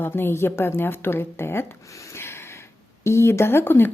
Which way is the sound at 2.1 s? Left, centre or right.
Left.